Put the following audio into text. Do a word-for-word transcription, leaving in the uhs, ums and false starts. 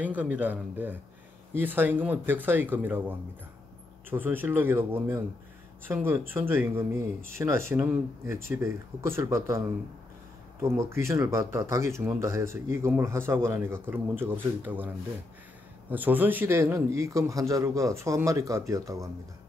사인금이라는데 이 사인금은 백사의 금이라고 합니다. 조선실록에도 보면 선조 임금이 신하 신흠의 집에 헛것을 봤다는, 또 뭐 귀신을 봤다, 닭이 죽는다 해서 이 금을 하사하고 나니까 그런 문제가 없어졌다고 하는데, 조선시대에는 이 금 한 자루가 소 한 마리 값이었다고 합니다.